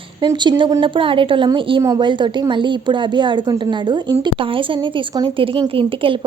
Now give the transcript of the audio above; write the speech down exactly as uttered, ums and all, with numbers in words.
మేము చిన్నగా ఉన్నప్పుడు ఆడేటోళ్ళము ఈ మొబైల్ తోటి. మళ్ళీ ఇప్పుడు అభి ఆడుకుంటున్నాడు. ఇంటి టాయ్స్ అన్ని తీసుకొని తిరిగి ఇంక ఇంటికి వెళ్ళిపో.